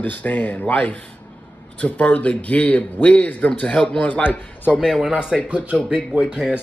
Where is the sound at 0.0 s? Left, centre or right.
Left.